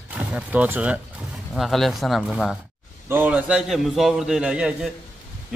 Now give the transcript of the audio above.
Gapni ochig'i, nima qilyapsan ham demadi. Xudo xohlasa aka, musofirdagilarga aka.